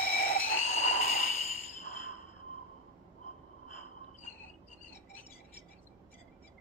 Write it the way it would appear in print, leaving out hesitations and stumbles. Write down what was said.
(no speech)